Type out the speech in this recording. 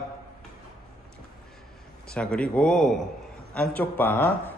자, 그리고 안쪽 방.